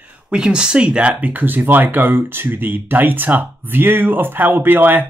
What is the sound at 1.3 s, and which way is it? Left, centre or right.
Speech, right.